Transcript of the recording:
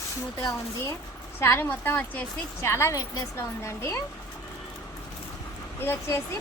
స్మూత్గా ఉంది. శారీ మొత్తం వచ్చేసి చాలా వెయిట్లెస్లో ఉందండి. ఇది వచ్చేసి.